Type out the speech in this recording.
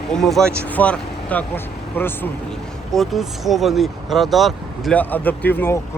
Омивач фар також присутній. Отут схований радар для адаптивного.